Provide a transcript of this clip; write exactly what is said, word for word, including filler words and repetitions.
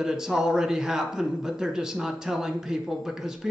It's already happened, but they're just not telling people because people.